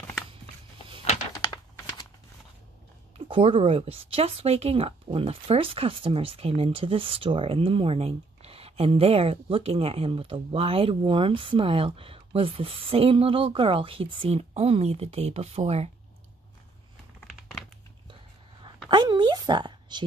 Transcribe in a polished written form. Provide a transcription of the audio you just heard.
Corduroy was just waking up when the first customers came into the store in the morning, and there, looking at him with a wide, warm smile, was the same little girl he'd seen only the day before. "I'm Lisa," she